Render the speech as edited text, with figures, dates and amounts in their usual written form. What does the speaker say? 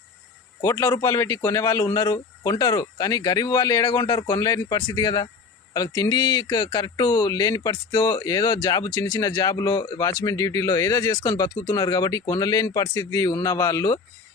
కోట్ల రూపాయలు పెట్టి కొనే వాళ్ళు ఉన్నారు, కొంటారు. కానీ గరీబ్ వాళ్ళు ఏడగొంటారు, కొనలేని పరిస్థితి కదా. వాళ్ళకి తిండి కరెక్టు లేని పరిస్థితి, ఏదో జాబు చిన్న చిన్న జాబులో వాచ్మెన్ డ్యూటీలో ఏదో చేసుకొని బతుకుతున్నారు. కాబట్టి కొనలేని పరిస్థితి ఉన్న వాళ్ళు.